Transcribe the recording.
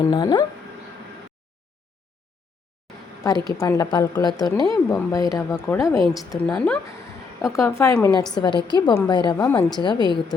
ఉన్నాను. పరికి పండ్ల పలుకులతోనే బొంబాయి రవ్వ కూడా వేయించుతున్నాను. ఒక 5 మినిట్స్ వరకు బొంబాయి రవ్వ మంచిగా వేగుతుంది.